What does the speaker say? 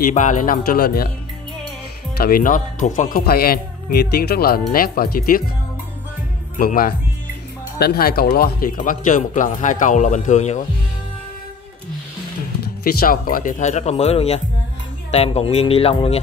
i305 trở lên vậy. Tại vì nó thuộc phân khúc high end, nghe tiếng rất là nét và chi tiết, mượt mà. Đánh hai cầu loa thì các bác chơi một lần hai cầu là bình thường nha các bác. Phía sau các bác thì thấy rất là mới luôn nha, tem còn nguyên ni lông luôn nha.